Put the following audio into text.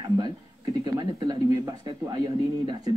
Hanbal. Ketika mana telah dibebaskan tu, ayah dia ni dah cedera.